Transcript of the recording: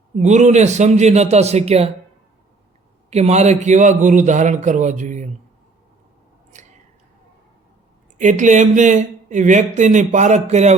ગુરુને સમજી નહોતા શક્યા કે મારે કેવા ગુરુ ધારણ કરવા જોઈએ. એટલે એમને એ વ્યક્તિની પારખ કર્યા.